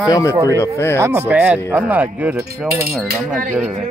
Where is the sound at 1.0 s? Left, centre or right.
Centre.